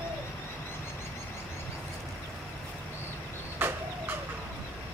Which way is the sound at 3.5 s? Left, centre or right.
Right.